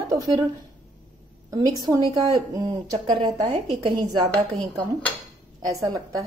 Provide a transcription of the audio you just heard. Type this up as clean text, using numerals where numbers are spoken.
तो फिर मिक्स होने का चक्कर रहता है कि कहीं ज्यादा कहीं कम, ऐसा लगता है।